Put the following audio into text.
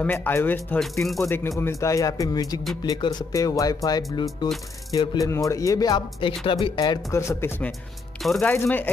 हमें iOS 13 को देखने को मिलता है। यहाँ पे म्यूजिक भी प्ले कर सकते हैं, wifi, Bluetooth, airplane mode, ये भी आप एक्स्ट्रा भी ऐड कर सकते हैं इसमें। और गाइज मैं